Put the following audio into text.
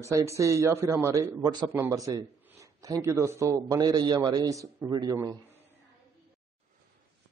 Website से या फिर हमारे व्हाट्सएप नंबर से। Thank you दोस्तों, बने रहिए हमारे इस वीडियो में।